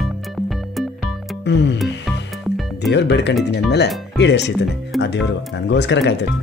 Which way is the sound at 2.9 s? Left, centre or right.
Left.